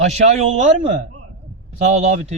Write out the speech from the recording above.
Aşağı yol var mı? Sağ ol abi.